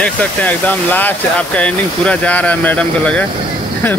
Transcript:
देख सकते हैं एकदम लास्ट आपका एंडिंग पूरा जा रहा है मैडम को लगे।